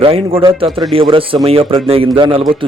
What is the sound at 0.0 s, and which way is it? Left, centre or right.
A man's voice, centre.